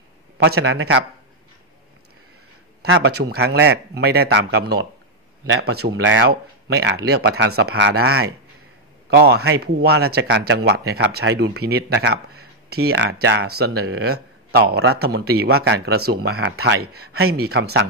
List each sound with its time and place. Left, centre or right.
0.4 s speech: right
2.8 s a man's voice: right